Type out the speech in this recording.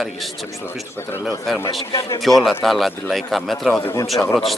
Της επιστροφής του πετρελαίου θέρμανσης και όλα τα άλλα αντιλαϊκά μέτρα οδηγούν τους αγρότες.